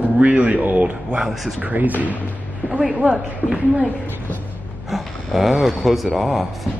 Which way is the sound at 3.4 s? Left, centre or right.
Left.